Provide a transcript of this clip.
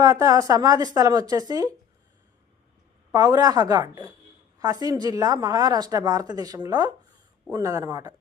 తర్వాత సమాధి స్థలం వచ్చేసి పౌరాహగాడ్, హసీం జిల్లా, మహారాష్ట్ర, భారతదేశంలో ఉన్నదనమాట.